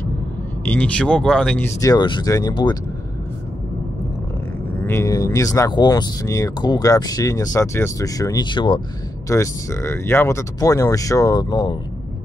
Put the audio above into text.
И ничего, главное, не сделаешь. У тебя не будет ни знакомств, ни круга общения соответствующего, ничего. То есть я вот это понял еще, ну,